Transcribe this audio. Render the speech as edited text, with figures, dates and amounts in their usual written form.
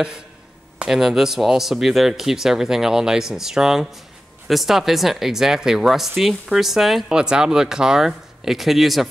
And then this will also be there. It keeps everything all nice and strong. This stuff isn't exactly rusty per se. Well, it's out of the car. It could use a